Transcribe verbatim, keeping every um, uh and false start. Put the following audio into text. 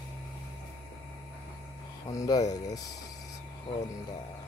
Honda ya guys, Honda.